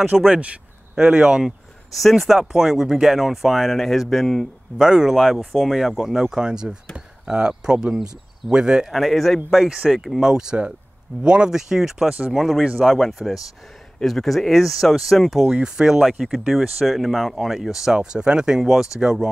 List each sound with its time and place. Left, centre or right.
0.1 s speech: centre
0.9 s speech: right
2.0 s speech: centre
4.7 s speech: centre
5.1 s speech: centre
5.8 s speech: centre
8.9 s speech: centre
10.2 s speech: centre
11.5 s speech: centre
15.4 s speech: centre
16.8 s speech: centre
18.6 s speech: centre
18.9 s speech: centre